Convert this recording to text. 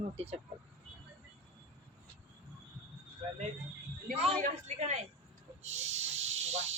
मोठी चप्पल. लिंबू घासली का नाही?